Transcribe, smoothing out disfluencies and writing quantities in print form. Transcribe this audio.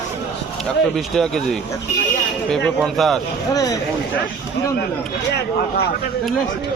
120 টাকা কেজি। পেঁপে 50।